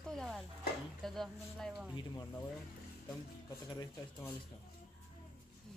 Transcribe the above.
तो दवाल तो 10 minute live. Heat मारना वो तुम कत कर रहे इसका इस्तेमाल इसका।